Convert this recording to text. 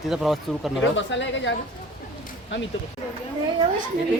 तिचा प्रवास सुरू करणार आहोत. बसायला आहे का जागा? हा, मी इथं.